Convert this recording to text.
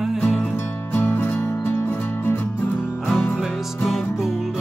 A place called Boulder.